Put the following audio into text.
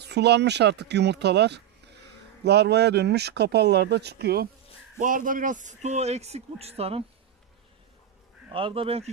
Sulanmış artık yumurtalar. Larvaya dönmüş, kapalılar da çıkıyor. Bu arada biraz stoğu eksik bu çıtanın. Arada belki.